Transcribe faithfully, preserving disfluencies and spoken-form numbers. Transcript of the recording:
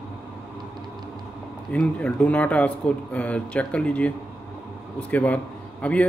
In do not ask को check कर लीजिए। उसके बाद अब ये।